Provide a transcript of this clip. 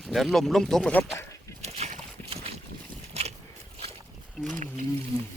แดดลมลมตกแล้วครับ